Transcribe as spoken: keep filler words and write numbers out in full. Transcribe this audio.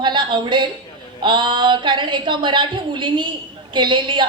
तुम्हाला आवडेल, अं, कारण एका मराठी मुलीनी केलेली.